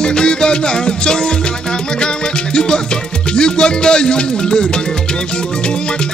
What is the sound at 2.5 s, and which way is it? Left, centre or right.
Music, left.